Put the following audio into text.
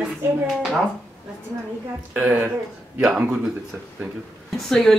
Now? Must do my makeup. Yeah, I'm good with it, sir. Thank you. So your